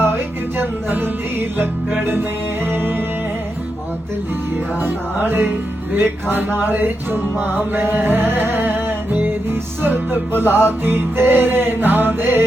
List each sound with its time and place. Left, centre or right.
0.5 s music: right
4.8 s music: right